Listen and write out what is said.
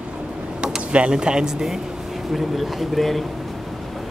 It's Valentine's Day. We're in the library.